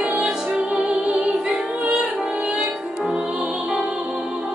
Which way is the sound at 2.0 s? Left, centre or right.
Centre.